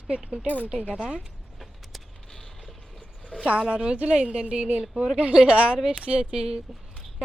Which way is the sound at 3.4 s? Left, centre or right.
Right.